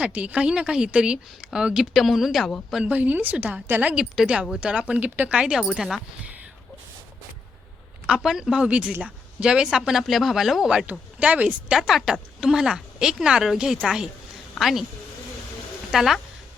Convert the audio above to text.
साठी काही ना काहीतरी गिफ्ट म्हणून द्यावं, पण बहिणीनेसुद्धा त्याला गिफ्ट द्यावं. तर आपण गिफ्ट काय द्यावं त्याला? आपण भाऊबीजीला ज्यावेळेस आपण आपल्या भावाला ओवाळतो, त्यावेळेस त्या ताटात तुम्हाला एक नारळ घ्यायचा आहे आणि त्याला.